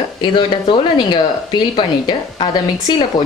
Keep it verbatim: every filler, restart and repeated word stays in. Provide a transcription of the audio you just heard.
இதோட தோலை நீங்கள் பீல் பண்ணிவிட்டு அதை மிக்சியில் போட்டு.